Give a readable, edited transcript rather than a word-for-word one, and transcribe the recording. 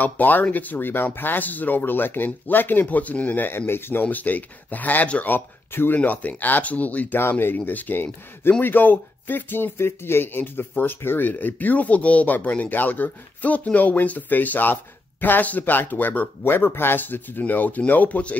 Byron gets the rebound, passes it over to Lehkonen. Lehkonen puts it in the net and makes no mistake. The Habs are up 2-0, absolutely dominating this game. Then we go 15:58 into the first period. A beautiful goal by Brendan Gallagher. Phillip Danault wins the faceoff, passes it back to Weber. Weber passes it to Danault. Danault puts a